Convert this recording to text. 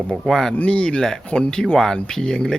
บอกว่านี่แหละคนที่หว่านเพียง